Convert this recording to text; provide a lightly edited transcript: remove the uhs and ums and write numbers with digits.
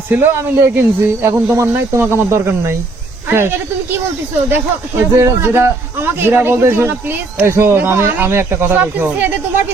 ছিল আমি লিয়ে কিনছি, এখন তোমার নাই, তোমাকে আমার দরকার নাই। আরে এটা তুমি কি বলতেছো? দেখো ওই যেটা বলতেছো আমাকে এটা রেখে দিও না প্লিজ। এই শোন, আমি একটা কথা কই, শোন। ছেড়ে তোমার।